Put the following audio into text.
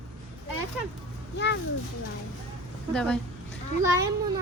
Это я выбираю. Давай. Лаймона.